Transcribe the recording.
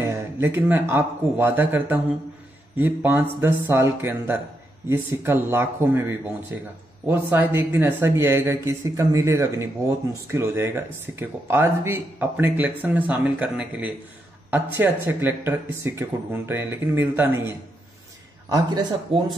है, लेकिन मैं आपको वादा करता हूं ये 5-10 साल के अंदर ये सिक्का लाखों में भी पहुंचेगा और शायद एक दिन ऐसा भी आएगा कि सिक्का मिलेगा भी नहीं, बहुत मुश्किल हो जाएगा इस सिक्के को। आज भी अपने कलेक्शन में शामिल करने के लिए अच्छे अच्छे कलेक्टर इस सिक्के को ढूंढ रहे हैं, लेकिन मिलता नहीं है। आखिर ऐसा कौन सा